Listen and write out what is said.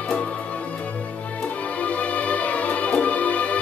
(no speech)